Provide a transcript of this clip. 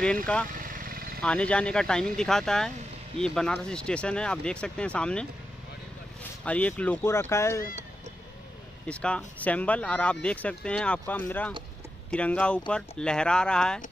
Train का आने जाने का टाइमिंग दिखाता है। ये बनारस स्टेशन है, आप देख सकते हैं सामने। और ये एक लोको रखा है इसका सिंबल, और आप देख सकते हैं आपका मेरा तिरंगा ऊपर लहरा रहा है।